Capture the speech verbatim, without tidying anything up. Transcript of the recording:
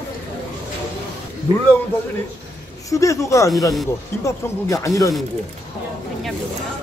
놀라운 사실이 휴게소가 아니라는 거, 김밥 천국이 아니라는 거.